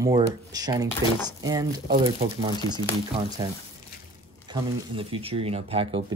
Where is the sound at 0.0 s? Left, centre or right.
Centre.